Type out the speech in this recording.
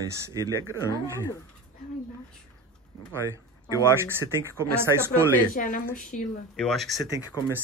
Mas ele é grande. Vai lá, amor. Tá lá embaixo. Não vai. Eu acho que você tem que começar a escolher. Protegendo a mochila. Eu acho que você tem que começar.